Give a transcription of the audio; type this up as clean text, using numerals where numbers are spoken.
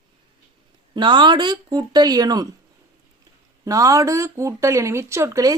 நாடு கூட்டல் எனும், நாடு கூட்டல் எனும் இச்சொற்களே.